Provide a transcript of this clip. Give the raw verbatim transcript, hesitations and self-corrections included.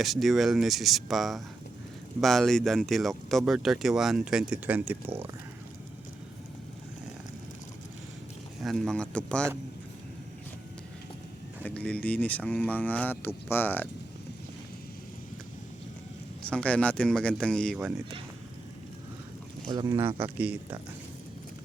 S D Wellness Spa, valid until October thirty-one, twenty twenty-four. Ayan. Ayan, mga tupad. Naglilinis ang mga tupad. Saan kaya natin magandang iiwan ito? Walang nakakita.